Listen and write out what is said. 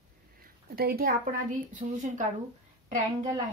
आता इथे आपण आधी सोल्युशन काढू. ट्रायंगल आहे.